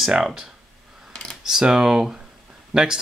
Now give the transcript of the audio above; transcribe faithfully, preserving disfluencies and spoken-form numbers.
Out. So next.